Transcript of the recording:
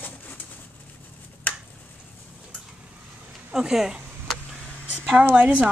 Okay, so the power light is